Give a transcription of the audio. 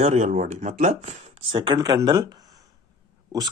Real body, मतलब second candle. उस।